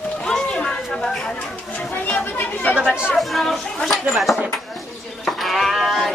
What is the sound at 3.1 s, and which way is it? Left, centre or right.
A woman's voice, centre.